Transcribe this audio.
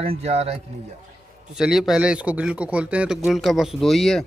Current जा रहा है कि नहीं जा रहा है। तो चलिए पहले इसको ग्रिल को खोलते हैं। तो ग्रिल का बस दो ही है।